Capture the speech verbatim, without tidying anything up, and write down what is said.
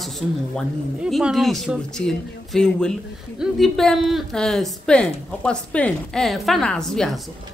Asụsụ n'ụwa niile, English wechielu fewelu. Ndị be m, Spain, ọkwa Spain, ee, fa na-azụ ya azụ.